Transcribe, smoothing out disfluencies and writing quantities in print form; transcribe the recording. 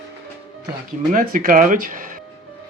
Так, і мене цікавить.